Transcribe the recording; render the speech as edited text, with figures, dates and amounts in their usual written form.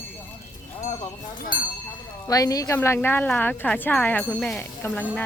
วัยนี้กำลังน่ารักค่ะใช่ค่ะคุณแม่กำลังน่า